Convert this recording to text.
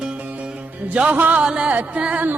Cehaletten.